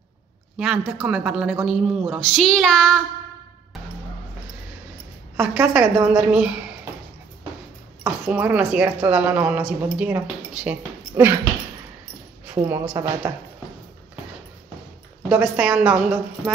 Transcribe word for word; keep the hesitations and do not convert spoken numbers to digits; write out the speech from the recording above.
Niente, è come parlare con il muro. Sheila! A casa che devo andarmi a fumare una sigaretta dalla nonna, si può dire? Sì. Fumo, lo sapete. Dove stai andando?